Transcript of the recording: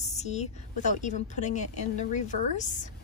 See without even putting it in the reverse.